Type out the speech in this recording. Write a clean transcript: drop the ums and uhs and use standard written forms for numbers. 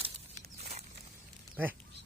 Beh.